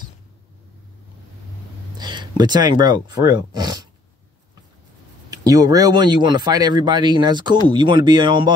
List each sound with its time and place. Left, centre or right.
2.0 s speech: centre
5.3 s speech: centre